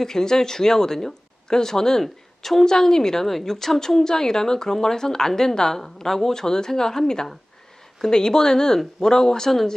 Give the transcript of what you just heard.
굉장히 중요하거든요. 그래서 저는 총장님이라면, 육참 총장이라면 그런 말을 해서는 안 된다라고 저는 생각을 합니다. 근데 이번에는 뭐라고 하셨는지.